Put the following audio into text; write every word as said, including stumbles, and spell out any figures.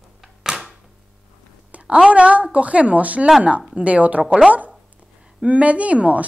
Ahora cogemos lana de otro color, medimos.